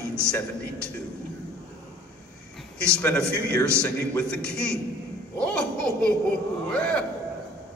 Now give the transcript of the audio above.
1972, he spent a few years singing with the King. Oh, well.